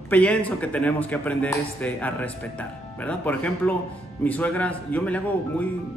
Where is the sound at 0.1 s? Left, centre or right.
Centre.